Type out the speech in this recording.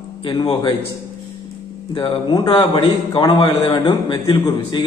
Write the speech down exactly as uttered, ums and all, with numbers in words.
N O H. இந்த மூன்றாவது படி கவனமாக எழுத வேண்டும். Methyl group.